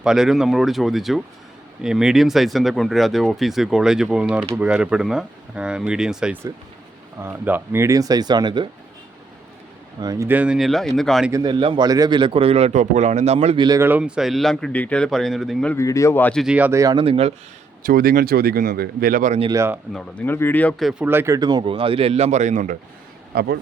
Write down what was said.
പലരും നമ്മളോട് ചോദിച്ചു, ഈ മീഡിയം സൈസ് എന്താ കൊണ്ടുവരാതെ, ഓഫീസ് കോളേജ് പോകുന്നവർക്ക് ഉപകാരപ്പെടുന്ന മീഡിയം സൈസ്. ഇതാ മീഡിയം സൈസാണിത്. ഇത് തന്നെയല്ല, ഇന്ന് കാണിക്കുന്നതെല്ലാം വളരെ വിലക്കുറവിലുള്ള ടോപ്പുകളാണ്. നമ്മൾ വിലകളും എല്ലാം ഡീറ്റെയിൽ പറയുന്നുണ്ട്. നിങ്ങൾ വീഡിയോ വാച്ച് ചെയ്യാതെയാണ് നിങ്ങൾ ചോദ്യങ്ങൾ ചോദിക്കുന്നത്, വില പറഞ്ഞില്ല എന്നുള്ളത്. നിങ്ങൾ വീഡിയോ ഒക്കെ ഫുള്ളായി കേട്ട് നോക്കൂ, അതിലെല്ലാം പറയുന്നുണ്ട്. അപ്പോൾ.